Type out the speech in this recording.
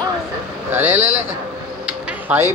अरे ले ले। 5।